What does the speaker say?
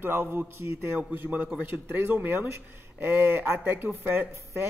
Alvo que tenha o custo de mana convertido 3 ou menos, até que o